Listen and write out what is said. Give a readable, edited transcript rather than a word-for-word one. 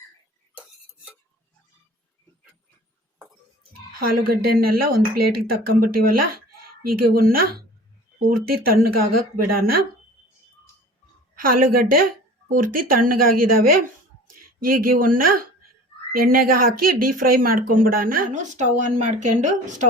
ಆಲೂಗಡ್ಡೆನೆಲ್ಲ ಒಂದು ಪ್ಲೇಟಿಗೆ ತಕ್ಕೊಂಬಿಟ್ಟಿವಲ್ಲ, ಈಗ ಇವನ್ನ ಪೂರ್ತಿ ತಣ್ಣಗಾಗಕ್ಕೆ ಬಿಡೋಣ. ಆಲೂಗಡ್ಡೆ ಪೂರ್ತಿ ತಣ್ಣಗಾಗಿದ್ದಾವೆ. ಈಗ ಇವನ್ನ ಎಣ್ಣೆಗೆ ಹಾಕಿ ಡೀಪ್ ಫ್ರೈ ಮಾಡ್ಕೊಂಬಿಡೋಣ. ನಾನು ಸ್ಟವ್ ಆನ್ ಮಾಡ್ಕೊಂಡು ಸ್ಟವ್.